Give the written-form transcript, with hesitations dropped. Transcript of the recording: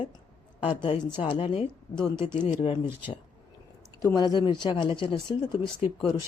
अर्धा इंच आलं आणि 2 ते 3 हिरव्या मिरच्या. तुम्हाला जर मिरच्या घालायच्या नसतील तर तुम्ही स्किप करू.